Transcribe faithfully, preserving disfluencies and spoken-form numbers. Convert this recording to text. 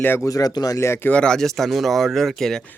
गुजरातून आणल्या किंवा राजस्थानहून ऑर्डर केल्या.